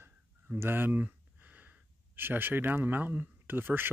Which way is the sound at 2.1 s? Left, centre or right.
Right.